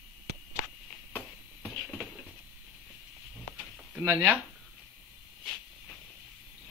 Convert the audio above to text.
끝났냐?